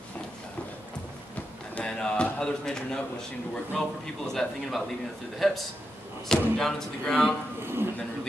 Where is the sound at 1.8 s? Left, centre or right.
Centre.